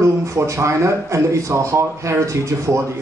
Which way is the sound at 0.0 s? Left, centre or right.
Right.